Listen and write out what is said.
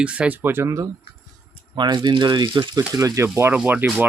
Big size পছন্দ, অনেকদিন ধরে রিকোয়েস্ট করছিল যে বড় বডি বড়।